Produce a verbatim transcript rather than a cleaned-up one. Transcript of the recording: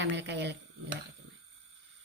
Amerika ya.